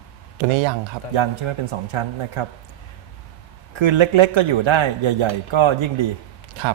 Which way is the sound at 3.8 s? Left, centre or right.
Right.